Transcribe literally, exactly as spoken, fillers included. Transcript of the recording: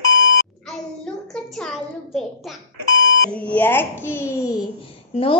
Allu कचालू बेटा। रिया की। नो।